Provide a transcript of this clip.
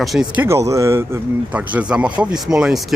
Kaczyńskiego, także zamachowi smoleńskiemu.